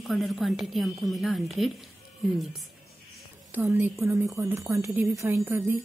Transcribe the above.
Order quantity हमको मिला 100 units. तो हमने economic order quantity भी फाइंड कर दी।